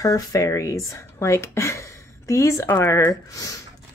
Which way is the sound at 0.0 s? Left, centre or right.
Left.